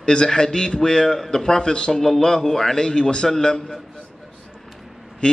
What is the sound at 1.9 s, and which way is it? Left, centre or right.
A man's voice, centre.